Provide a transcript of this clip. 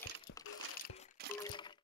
(no speech)